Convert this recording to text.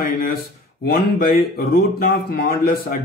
Minus 1 by root of modulus.